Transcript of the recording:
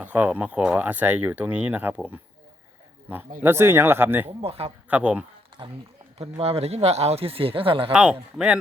ก็มาขออาศัยอยู่ตรงนี้นะครับผม เนาะแล้วซื้อหยังล่ะครับนี่ ผมบอกครับ ครับผม อันเพิ่นว่าบ่ได้ยินว่าเอาที่เสียจังซั่นล่ะครับ เอ้าแม่น